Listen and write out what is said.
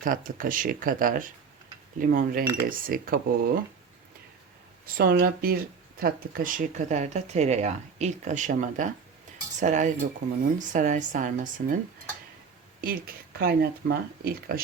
Tatlı kaşığı kadar limon rendesi kabuğu. Sonra bir tatlı kaşığı kadar da tereyağı. İlk aşamada saray lokumunun, saray sarmasının ilk kaynatma, ilk